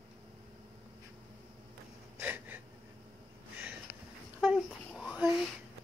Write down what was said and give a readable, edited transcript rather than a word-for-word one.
Hi, boy.